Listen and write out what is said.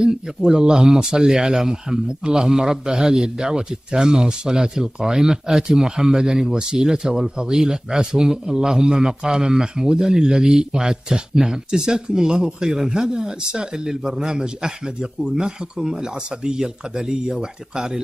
يقول: اللهم صل على محمد، اللهم رب هذه الدعوة التامة والصلاة القائمة، آت محمدا الوسيلة والفضيلة، ابعثه اللهم مقاما محمودا الذي وعدته. نعم. جزاكم الله خيرا. هذا سائل للبرنامج أحمد يقول: ما حكم العصبية القبلية واحتقار